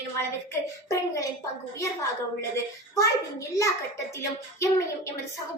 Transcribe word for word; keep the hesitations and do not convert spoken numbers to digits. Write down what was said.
அளவிற்கு பெண்களின் பங்கு உயர்வாக உள்ளது. வாழ்வின் எல்லா கட்டத்திலும் எம்மையும் எமது சமூக.